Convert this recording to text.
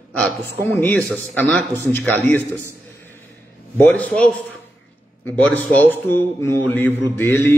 Atos comunistas, anarcossindicalistas. Boris Fausto. Boris Fausto, no livro dele,